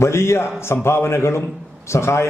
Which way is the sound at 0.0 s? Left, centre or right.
Left.